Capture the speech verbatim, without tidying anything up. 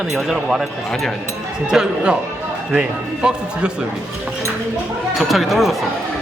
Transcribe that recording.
여자라고 말할 거지. 아니 아니. 진짜? 야, 야, 왜? 박스 들렸어 여기. 접착이 떨어졌어.